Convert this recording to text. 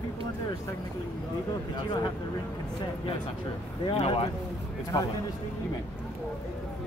People in there is technically illegal because you don't have the written consent. No, it's not true. You know why? It's public. You may.